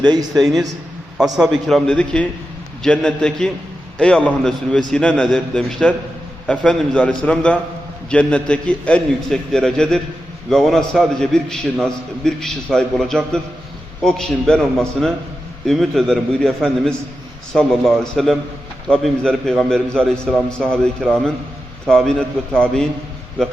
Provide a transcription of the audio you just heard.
İsteyiniz. Ashab-ı kiram dedi ki cennetteki ey Allah'ın Resulü vesile nedir demişler. Efendimiz Aleyhisselam da cennetteki en yüksek derecedir ve ona sadece bir kişi sahip olacaktır. O kişinin ben olmasını ümit ederim buyuruyor Efendimiz sallallahu aleyhi ve sellem. Rabbim bizleri Peygamberimiz Aleyhisselam, sahabe-i kiramın tabi'in ve tabi'in ve